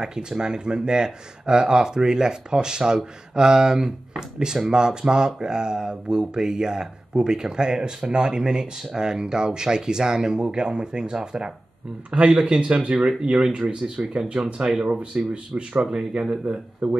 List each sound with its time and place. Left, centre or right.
0.0 s speech: right
12.4 s speech: right
13.7 s speech: right
15.3 s speech: right
15.8 s speech: right